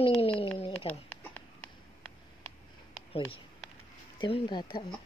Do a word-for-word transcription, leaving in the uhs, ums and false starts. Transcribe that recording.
Mi, mi, mi, mi, ikaw. Uy. Ito mo yung bata, oh.